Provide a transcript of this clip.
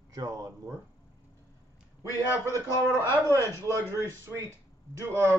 John Moore. We have for the Colorado Avalanche Luxury Suite